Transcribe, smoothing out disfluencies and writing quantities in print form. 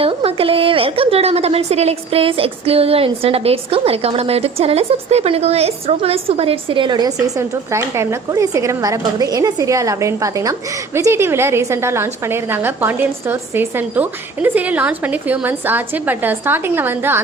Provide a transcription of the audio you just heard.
மக்களே, welcome to நம்ம Tamil serial express. Exclusive and instant அப்டேட்ஸ்க்கு மறக்காம நம்ம யூடியூப் சேனலை சப்ஸ்கிரைப் பண்ணிக்கோங்க. எஸ், ரொம்பவே சூப்பர் ஹிட் சீரியலோடைய சீசன் 2 பிரைம் டைம்ல கூடிய சீக்கிரம் வரப்போகுது. என்ன சீரியல் அப்படின்னு பார்த்தீங்கன்னா, விஜய் டிவியில் ரீசெண்டாக லான்ச் பண்ணியிருந்தாங்க பாண்டியன் ஸ்டோர் சீசன் 2. இந்த சீரியல் லான்ச் பண்ணி ஃபியூ மந்த்ஸ் ஆச்சு. பட் ஸ்டார்டிங்கில் வந்து